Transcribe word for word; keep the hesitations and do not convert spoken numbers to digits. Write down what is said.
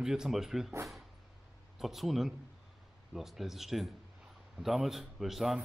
Wir zum Beispiel vor zu Lost Places stehen. Und damit würde ich sagen,